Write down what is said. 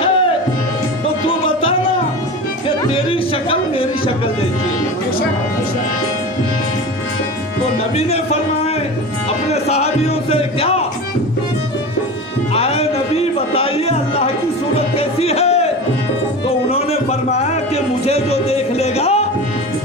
है तो तू बताना कि तेरी शक्ल मेरी शक्ल जैसी है। तो नबी ने फरमाए अपने सहाबियों से, क्या आए नबी बताइए अल्लाह की सूरत कैसी है? तो उन्होंने फरमाया कि मुझे जो देख लेगा।